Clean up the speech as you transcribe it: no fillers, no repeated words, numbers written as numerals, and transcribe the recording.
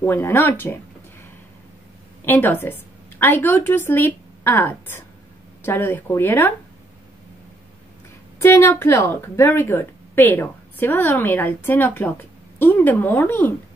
O en la noche. Entonces, I go to sleep at. ¿Ya lo descubrieron? 10 o'clock, very good. Pero, ¿se va a dormir al 10 o'clock in the morning?